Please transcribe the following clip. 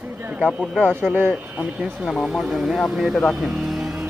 এই কাপড়টা আসলে আমি কিনছিলাম আমার জন্য, আপনি এটা রাখেন।